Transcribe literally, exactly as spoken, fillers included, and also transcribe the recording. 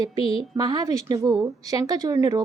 చెప్పి మహావిష్ణువు శంఖచూడుని.